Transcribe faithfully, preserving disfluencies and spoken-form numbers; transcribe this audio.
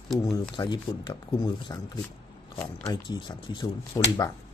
คู่มือภาษาญี่ปุ่นกับคู่มือภาษาอังกฤษของ ไอ จี สามสี่ศูนย์ โฮริบะ